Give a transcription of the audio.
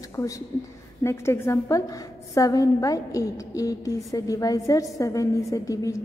Question, next example, 7 by 8. 8 is a divisor, 7 is a